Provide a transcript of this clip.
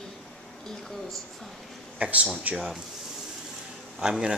Equals 5. Excellent job. I'm going to